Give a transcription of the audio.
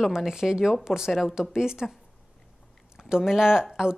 Lo manejé yo por ser autopista. Tomé la